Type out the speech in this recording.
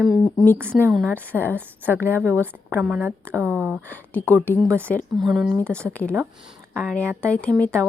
Mix नाही होणार, सगळ्या व्यवस्थित प्रमाणात ती कोटिंग बसेल म्हणून मी तसं केलं. आणि आता इथे मी तवा.